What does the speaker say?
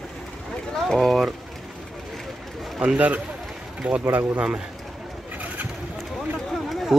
और अंदर बहुत बड़ा गोदाम है।